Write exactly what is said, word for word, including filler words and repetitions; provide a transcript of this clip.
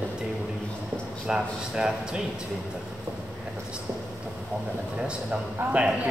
Theorie, Slavische Straat tweeëntwintig. En dat is toch een ander adres. En dan nou ja, kun